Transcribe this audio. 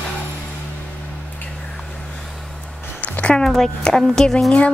It's kind of like I'm giving him